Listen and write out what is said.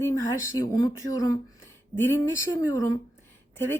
Her şeyi unutuyorum, derinleşemiyorum.